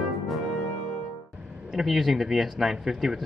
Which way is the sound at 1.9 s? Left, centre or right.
Centre.